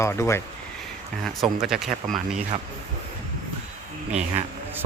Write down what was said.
ด้วย นะฮะทรงก็จะแค่ประมาณนี้ครับ นี่ฮะ